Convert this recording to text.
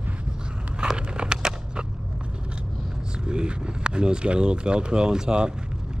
Sweet. I know it's got a little Velcro on top.